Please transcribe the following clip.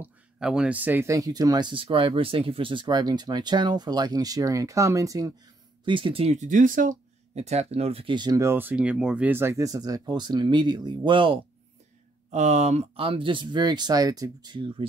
I want to say thank you to my subscribers. Thank you for subscribing to my channel, for liking, sharing, and commenting. Please continue to do so and tap the notification bell so you can get more vids like this as I post them immediately. Well, I'm just very excited to